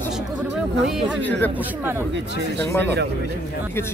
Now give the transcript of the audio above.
99불이면 거의 한 90만 원. 100만 원. 이게.